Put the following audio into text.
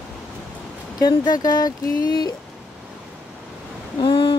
Ganda, gagi.